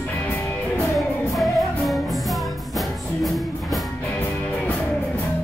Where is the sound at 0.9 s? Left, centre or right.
Centre.